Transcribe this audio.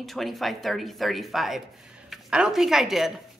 25, 30, 35. I don't think I did.